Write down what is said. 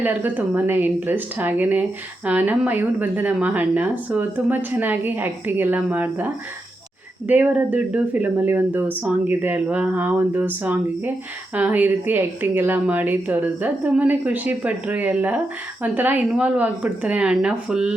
ಎಲ್ಲರಿಗೂ ತುಂಬಾ ಇಂಟ್ರೆಸ್ಟ್. ಹಾಗೆಯೇ ನಮ್ಮ ಇವನು ಬಂದು ನಮ್ಮ ಅಣ್ಣ. ಸೊ ತುಂಬ ಚೆನ್ನಾಗಿ ಆ್ಯಕ್ಟಿಂಗ್ ಎಲ್ಲ ಮಾಡ್ದ. ದೇವರ ದುಡ್ಡು ಫಿಲಮಲ್ಲಿ ಒಂದು ಸಾಂಗ್ ಇದೆ ಅಲ್ವಾ, ಆ ಒಂದು ಸಾಂಗಿಗೆ ಈ ರೀತಿ ಆ್ಯಕ್ಟಿಂಗ್ ಎಲ್ಲ ಮಾಡಿ ತೋರಿಸ್ದ. ತುಂಬಾ ಖುಷಿ ಪಟ್ಟರು ಎಲ್ಲ. ಒಂಥರ ಇನ್ವಾಲ್ವ್ ಆಗಿಬಿಡ್ತಾರೆ ಅಣ್ಣ ಫುಲ್.